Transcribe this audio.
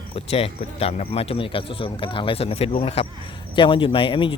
กดแชร์กดติดตามนะครับมาชมบรรยากาศสดๆกันทางไลฟ์สดใน Facebook นะครับแจ้งวันหยุดไหมแอดมิน